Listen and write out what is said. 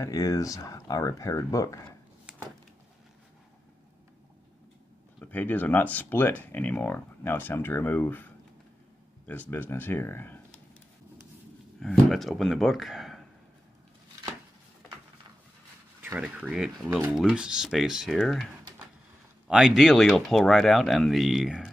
That is our repaired book. The pages are not split anymore. Now it's time to remove this business here. All right, let's open the book. Try to create a little loose space here. Ideally, you'll pull right out and the